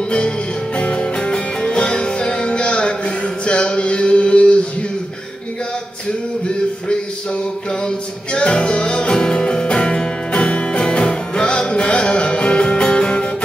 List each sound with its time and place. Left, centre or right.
0.7 s music: left
7.8 s music: left